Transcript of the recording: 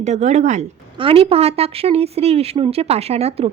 दगड व्हाल. आणि पाहता क्षणी श्री विष्णूंचे पाषाणात रूप.